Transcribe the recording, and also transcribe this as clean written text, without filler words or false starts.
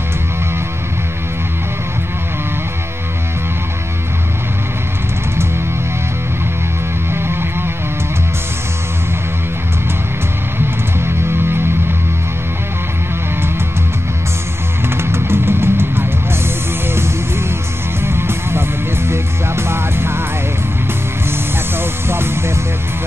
I heard it in the east from the mystics up on high, echoes from the